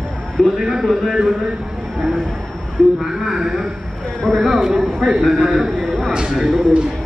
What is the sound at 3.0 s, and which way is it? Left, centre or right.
Speech, centre.